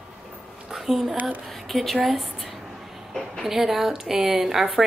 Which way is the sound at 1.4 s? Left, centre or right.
Centre.